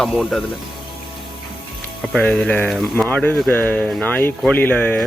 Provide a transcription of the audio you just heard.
Amount அதில். அப்போ இதில் மாடு, நாய், கோழியில்.